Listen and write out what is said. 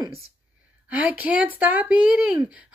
I can't stop eating.